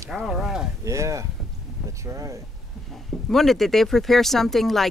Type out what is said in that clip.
All right. Yeah, that's right. Wonder, did they prepare something like